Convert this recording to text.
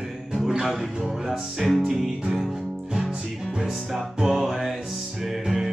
Voi mal di gola sentite, sì, questa può essere.